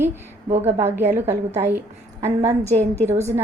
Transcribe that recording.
భోగభాగ్యాలు కలుగుతాయి. హనుమాన్ జయంతి రోజున.